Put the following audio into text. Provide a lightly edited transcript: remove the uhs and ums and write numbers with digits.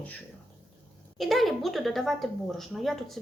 І далі буду додавати борошно. Я тут